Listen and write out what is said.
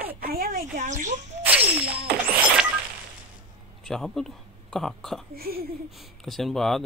Ayah megang pulang. Siapa tuh? Kakak. Kasian banget.